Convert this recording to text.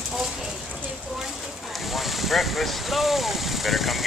Okay, K4 and K5. You want some breakfast? Hello. Better come.